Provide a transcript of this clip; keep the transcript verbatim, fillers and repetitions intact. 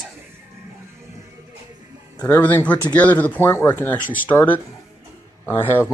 Got everything put together to the point where I can actually start it. I have